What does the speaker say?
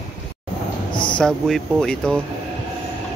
Subway po ito.